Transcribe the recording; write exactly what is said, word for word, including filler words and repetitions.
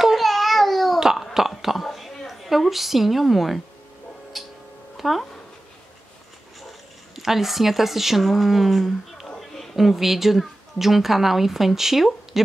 Tá, tá, tá. É o ursinho, amor. Tá? A Alicinha tá assistindo um, um vídeo de um canal infantil de